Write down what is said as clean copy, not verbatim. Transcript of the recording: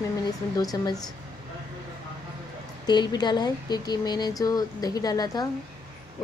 मैंने इसमें 2 चम्मच तेल भी डाला है, क्योंकि मैंने जो दही डाला था।